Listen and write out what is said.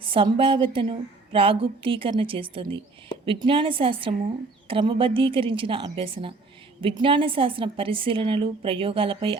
సంభావ్యతను ప్రాగుప్తీకరణ చేస్తుంది. విజ్ఞాన శాస్త్రము క్రమబద్ధీకరించిన అభ్యసన. విజ్ఞాన శాస్త్రం పరిశీలనలు, ప్రయోగాలపై.